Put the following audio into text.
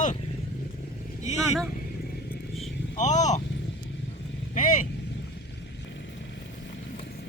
Ib, ob, peb.